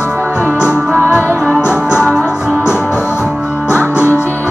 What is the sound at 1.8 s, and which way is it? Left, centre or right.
Music, centre.